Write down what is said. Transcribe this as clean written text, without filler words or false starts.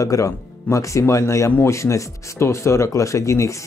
Максимальная мощность 140 лошадиных сил.